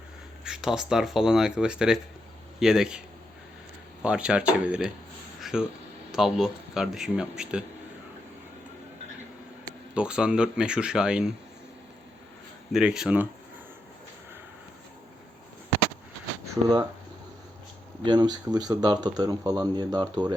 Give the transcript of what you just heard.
Şu taslar falan arkadaşlar hep yedek. Far çerçeveleri. Şu tablo kardeşim yapmıştı. 94 meşhur Şahin direksiyonu. Şurada canım sıkılırsa dart atarım falan diye dartı oraya.